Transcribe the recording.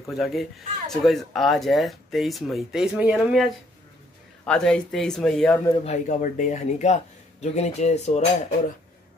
को जाके। So guys आज है 23 मई, 23 मई है ना मम्मी आज? आज गाइस 23 मई है और मेरे भाई का बर्थडे है हनी का, जो कि नीचे सो रहा है। और।